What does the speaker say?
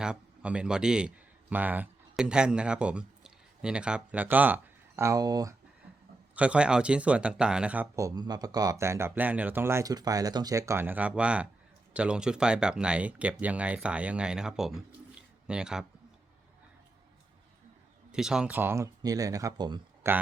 ครับเอา main body มาขึ้นแท่นนะครับผม นี่นะครับ แล้วก็เอา ค่อยๆเอาชิ้นส่วนต่างๆนะครับ ผมมาประกอบแต่อันดับแรกเนี่ยเราต้องไล่ชุดไฟแล้วต้องเช็คก่อนนะครับ ว่าจะลงชุดไฟแบบไหนเก็บยังไงสายยังไงนะครับผม นี่นะครับ ที่ช่องท้องนี่เลยนะครับผมกลาง